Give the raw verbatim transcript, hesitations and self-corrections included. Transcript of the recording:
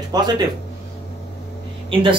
Positive. In the